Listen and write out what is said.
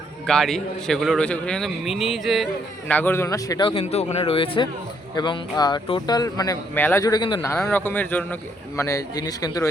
গাড়ি সেগুলো রয়েছে। ওখানে কিন্তু মিনি যে নাগরদোলনা সেটাও কিন্তু ওখানে রয়েছে। এবং টোটাল মানে মেলা জুড়ে কিন্তু নানান রকমের জন্য মানে জিনিস কিন্তু রয়েছে।